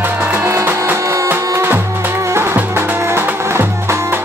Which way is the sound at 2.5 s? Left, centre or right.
Right.